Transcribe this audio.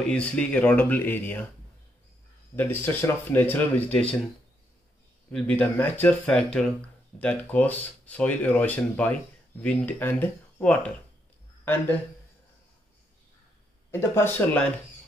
Easily erodible area, the destruction of natural vegetation will be the major factor that cause soil erosion by wind and water. And in the pasture land,